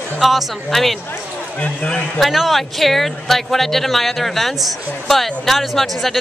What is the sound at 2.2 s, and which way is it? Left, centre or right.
Speech, centre.